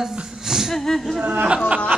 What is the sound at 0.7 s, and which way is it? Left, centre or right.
Speech, centre.